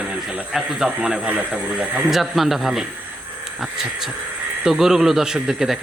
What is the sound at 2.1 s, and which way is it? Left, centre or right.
Speech, centre.